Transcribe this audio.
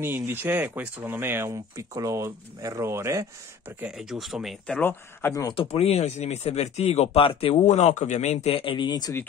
Indice, questo secondo me è un piccolo errore, perché è giusto metterlo. Abbiamo Topolino, di Mr. Vertigo, parte 1, che ovviamente è l'inizio di